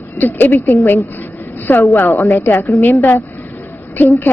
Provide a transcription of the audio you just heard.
Just everything went so well on that day. I can remember 10K.